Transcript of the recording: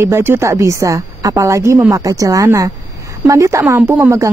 Baju tak bisa, apalagi memakai celana. Mandi tak mampu memegang.